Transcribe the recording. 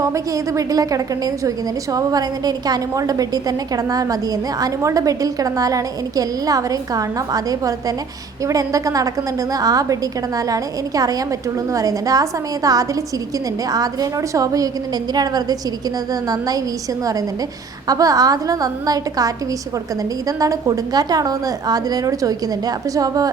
ശോഭയ്ക്ക് ഏത് ബെഡിലാണ് കിടക്കണ്ടേന്ന് ചോദിക്കുന്നുണ്ട്. ശോഭ പറയുന്നുണ്ട് എനിക്ക് അനുമോളുടെ ബെഡിൽ തന്നെ കിടന്നാൽ മതിയെന്ന്. അനുമോളുടെ ബെഡിൽ കിടന്നാലാണ് എനിക്ക് എല്ലാവരെയും കാണണം, അതേപോലെ തന്നെ ഇവിടെ എന്തൊക്കെ നടക്കുന്നുണ്ടെന്ന് ആ ബെഡിൽ കിടന്നാലാണ് എനിക്കറിയാൻ പറ്റുള്ളൂ എന്ന് പറയുന്നുണ്ട്. ആ സമയത്ത് ആദിൽ ചിരിക്കുന്നുണ്ട്. ആദിലിനോട് ശോഭ ചോദിക്കുന്നുണ്ട് എന്തിനാണ് വെറുതെ ചിരിക്കുന്നത്, നന്നായി വീശെന്ന് പറയുന്നുണ്ട്. അപ്പോൾ ആദില നന്നായിട്ട് കാറ്റ് വീശി കൊടുക്കുന്നുണ്ട്. ഇതെന്താണ് കൊടുങ്കാറ്റാണോ എന്ന് ആദിലിനോട് ചോദിക്കുന്നുണ്ട്. അപ്പോൾ ശോഭ